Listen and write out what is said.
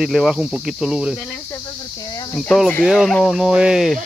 Le bajo un poquito lubre. En todos los videos no he.